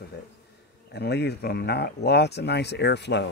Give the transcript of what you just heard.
of it and leave them not lots of nice airflow.